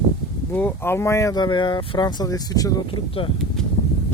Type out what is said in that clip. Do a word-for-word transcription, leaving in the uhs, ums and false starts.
Bu Almanya'da veya Fransa'da, İsviçre'de oturup da.